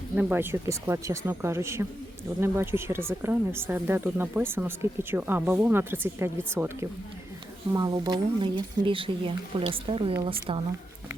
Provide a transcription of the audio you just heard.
Не бачу, який склад, чесно кажучи. От не бачу через екран і все, де тут написано, скільки чого. А, бавовна 35%. Мало бавовни є, більше є поліестеру і еластану.